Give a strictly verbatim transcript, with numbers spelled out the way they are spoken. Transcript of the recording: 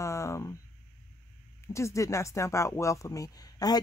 Um, just did not stamp out well for me. I had